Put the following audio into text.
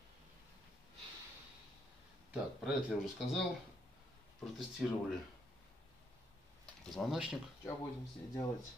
Так, про это я уже сказал. Протестировали позвоночник. Что будем делать?